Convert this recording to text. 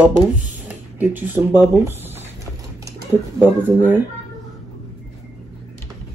Bubbles. Get you some bubbles. Put the bubbles in there.